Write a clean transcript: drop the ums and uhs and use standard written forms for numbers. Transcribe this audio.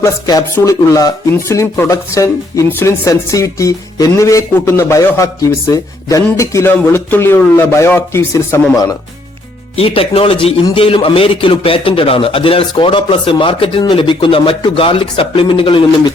Plus ക്യാപ്സൂളിൽ ഉള്ള insulin production, insulin sensitivity എന്നിവയെ കൂട്ടുന്ന ബയോ ആക്റ്റീവ്സ് 2 kilo വെളുത്തുള്ളിയിലുള്ള bio ആക്റ്റീവ്സിന് സമമാണ്. ഈ ടെക്നോളജി ഇന്ത്യയിലും അമേരിക്കയിലും പേറ്റന്റഡ് ആണ്. അതിനാൽ സ്കോഡോ പ്ലസ് മാർക്കറ്റിൽ നിന്ന് ലഭിക്കുന്ന മറ്റു ഗാർലിക് സപ്ലിമെന്റുകളിൽ നിന്നും.